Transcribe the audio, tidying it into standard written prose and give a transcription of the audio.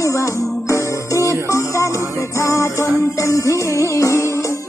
หวั่น รีบป้องกันประชาชนเต็มที่